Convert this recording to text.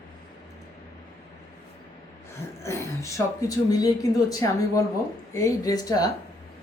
সব কিছু মিলিয়ে কিন্তু হচ্ছে আমি বলবো এই ড্রেসটা।